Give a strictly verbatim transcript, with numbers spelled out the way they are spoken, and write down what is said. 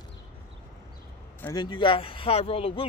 And then you got High Roller Willie.